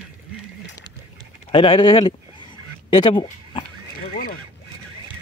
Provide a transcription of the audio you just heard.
Ayo, ayo, ayo. Ya, cabu.